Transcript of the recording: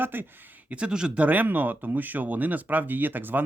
І це дуже даремно, тому що вони насправді є так званими.